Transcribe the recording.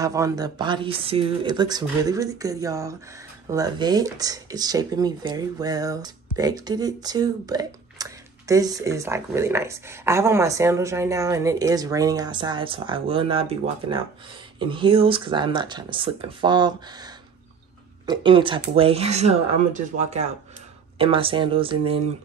Have on the bodysuit. It looks really, really good, y'all. Love it. It's shaping me very well. Expected it to, but this is like really nice. I have on my sandals right now and it is raining outside, so I will not be walking out in heels because I'm not trying to slip and fall in any type of way. So I'm gonna just walk out in my sandals and then